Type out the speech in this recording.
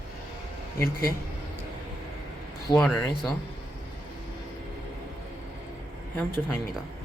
이렇게 부화를 해서 헤엄쳐 다닙니다.